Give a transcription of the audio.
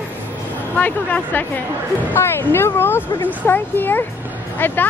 Michael got second. All right, new rules. We're going to start here. At that